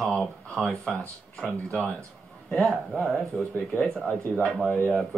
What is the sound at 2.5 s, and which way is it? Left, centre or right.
Speech, centre.